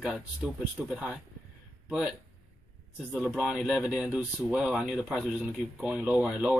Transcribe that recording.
Got stupid, stupid high. But since the LeBron 11 didn't do too well, I knew the price was just gonna keep going lower and lower.